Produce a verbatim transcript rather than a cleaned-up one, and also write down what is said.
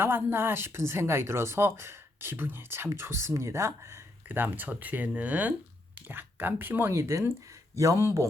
왔나 싶은 생각이 들어서 기분이 참 좋습니다. 그 다음 저 뒤에는 약간 피멍이 든 연봉.